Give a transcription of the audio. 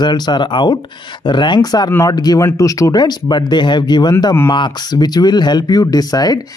Results are out. Ranks are not given to students, but they have given the marks, which will help you decide.